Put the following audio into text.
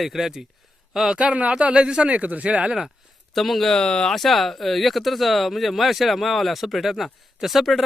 इकडे ती, कारण आता लय दिवसाने एकत्र शेळ्या आल्या ना, तर मग अशा एकत्रच म्हणजे माझ्या शेळ्या मायावाल्या सेपरेट आहेत ना, त्या सेपरेट.